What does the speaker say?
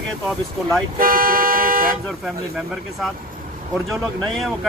तो आप इसको लाइक करें, शेयर करें फ्रेंड्स और फैमिली मेम्बर के साथ, और जो लोग नए हैं वो।